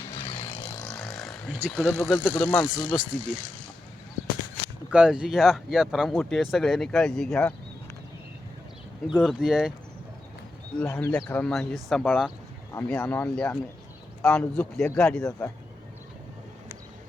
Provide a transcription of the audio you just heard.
जिकडं बघल तिकडं माणसंच बसती ती. काळजी घ्या, यात्रा मोठी आहे, सगळ्यांनी काळजी घ्या. गर्दी आहे, लहान लेकरांनाही सांभाळा. आम्ही आणू आणले, आम्ही आणू झोपले गाडीत आता.